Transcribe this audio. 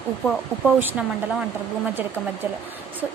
ఉప ఉష్ణ మండలం అంటారు భూమధ్య రేఖ మధ్యలో. సో.